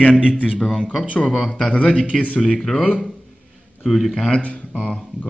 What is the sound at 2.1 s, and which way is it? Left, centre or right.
Speech, centre.